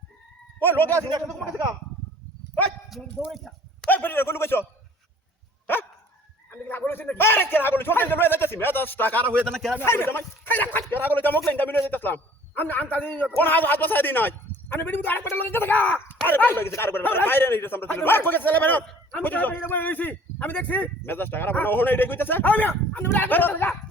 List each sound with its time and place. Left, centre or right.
0.6 s speech: left
1.3 s a man's voice: centre
3.8 s speech: left
6.5 s speech: left
9.8 s speech: left